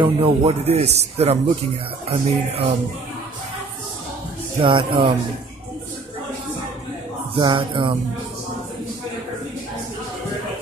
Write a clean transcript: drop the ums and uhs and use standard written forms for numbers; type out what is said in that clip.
Don't know what it is that I'm looking at. I mean, that.